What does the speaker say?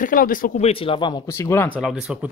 Cred că l-au desfăcut băieții la vamă, cu siguranță l-au desfăcut.